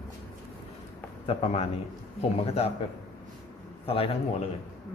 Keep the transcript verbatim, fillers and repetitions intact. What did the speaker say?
จะประมาณนี้ ผมมันก็จะแบบ สไลด์ทั้งหัวเลย